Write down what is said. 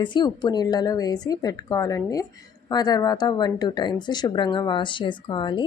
ఉప్పు నీళ్ళలో వేసి పెట్టుకోవాలండి. ఆ తర్వాత 1-2 టైమ్స్ శుభ్రంగా వాష్ చేసుకోవాలి.